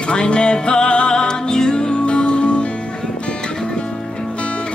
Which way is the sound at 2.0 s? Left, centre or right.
Left.